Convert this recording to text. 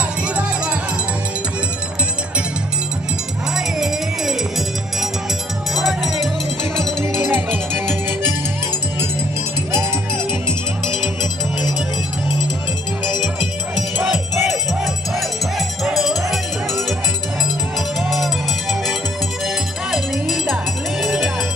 Devagar. Aí. Olha aí como fica bonito o negócio. Tá linda, linda.